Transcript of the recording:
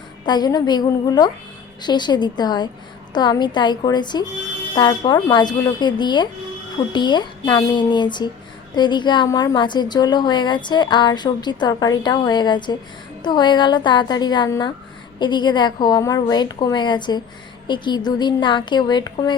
তাই জন্য বেগুনগুলো শেষে দিতে হয়। তো আমি তাই করেছি। তারপর মাছগুলোকে দিয়ে ফুটিয়ে নামিয়ে নিয়েছি। তো এদিকে আমার মাছের ঝোলও হয়ে গেছে আর সবজির তরকারিটাও হয়ে গেছে। তো হয়ে গেল তাড়াতাড়ি রান্না। এদিকে দেখো আমার ওয়েট কমে গেছে। এ কি দুদিন না খেয়ে ওয়েট কমে।